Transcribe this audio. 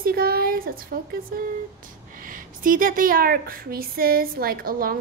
You guys, let's focus it. See that they are creases like along